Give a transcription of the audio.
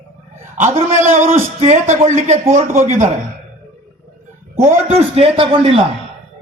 ಅದ್ರ ಮೇಲೆ ಅವರು ಸ್ಟೇ ತಗೊಳ್ಳಿಕ್ಕೆ ಕೋರ್ಟ್ಗೆ ಹೋಗಿದ್ದಾರೆ. ಕೋರ್ಟ್ ಸ್ಟೇ ತಗೊಂಡಿಲ್ಲ.